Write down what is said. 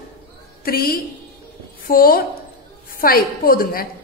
3 4 5 போதுங்க.